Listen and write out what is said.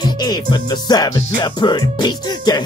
Even the savage leopard beast can.